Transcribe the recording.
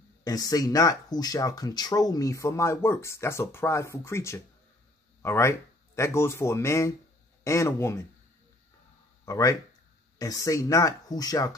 And say not, who shall control me for my works? That's a prideful creature. All right. That goes for a man and a woman. All right. And say not, who shall